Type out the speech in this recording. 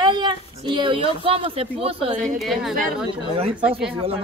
Ella y yo cómo se puso de enfermo.